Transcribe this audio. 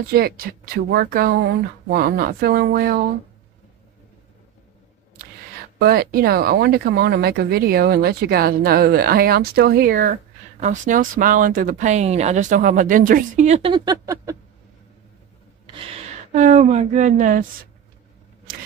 Project to work on while I'm not feeling well. But, you know, I wanted to come on and make a video and let you guys know that, hey, I'm still here. I'm still smiling through the pain. I just don't have my dentures in. Oh, my goodness.